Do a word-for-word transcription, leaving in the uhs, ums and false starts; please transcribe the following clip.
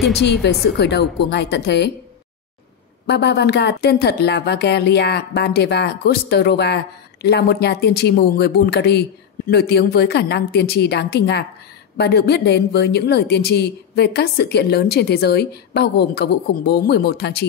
Tiên tri về sự khởi đầu của ngày tận thế. Baba Vanga tên thật là Vangelia Pandeva Gushterova, là một nhà tiên tri mù người Bulgaria, nổi tiếng với khả năng tiên tri đáng kinh ngạc. Bà được biết đến với những lời tiên tri về các sự kiện lớn trên thế giới, bao gồm cả vụ khủng bố mười một tháng chín.